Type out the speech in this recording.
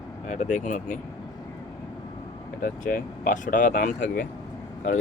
এটা দেখুন আপনি, এটা হচ্ছে 500 টাকা দাম থাকবে। আর।